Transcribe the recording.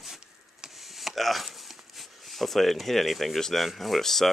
Hopefully I didn't hit anything just then. That would have sucked.